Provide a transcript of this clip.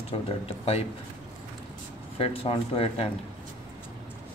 So that the pipe fits onto it and.